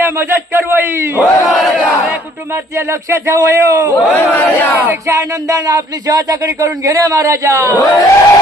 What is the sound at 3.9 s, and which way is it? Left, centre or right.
Speech, left.